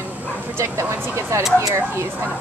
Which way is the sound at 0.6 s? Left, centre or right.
Right.